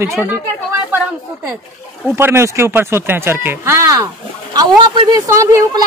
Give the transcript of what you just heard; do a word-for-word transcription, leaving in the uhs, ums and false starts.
छोड़ दी। पर हम सोते ऊपर में उसके ऊपर सोते हैं चढ़ के। हाँ, और वहाँ पर भी सौ भी।